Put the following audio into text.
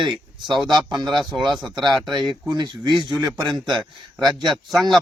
14, 15, 16, 17, 18, 19, 20 जुलैपर्यंत राज्यात चांगला.